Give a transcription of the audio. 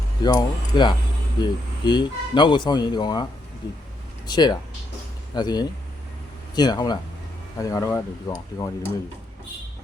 ဒီကောင်ကိုဒီလားဒီနောက်ကိုဆောင်းရင်ဒီကောင်ကဒီချဲ့တာအဲဆိုရင်ကျင်းတာဟုတ်မလားအဲဒါငါတို့ကဒီကောင်ဒီလိုမျိုးယူ။